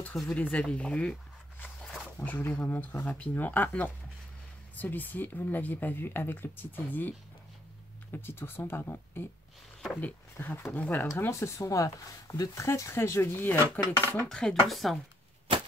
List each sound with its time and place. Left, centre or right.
0.1 s speech: centre
1.8 s a sound: centre
2.5 s speech: centre
11.1 s speech: left
14.3 s speech: centre